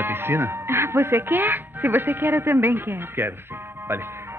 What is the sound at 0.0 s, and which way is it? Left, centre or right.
Speech, right.